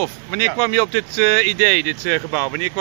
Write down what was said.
Wanneer kwam je op dit idee, dit gebouw? Wanneer